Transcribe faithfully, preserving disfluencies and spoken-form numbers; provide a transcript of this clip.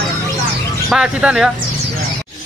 Pacitan ya.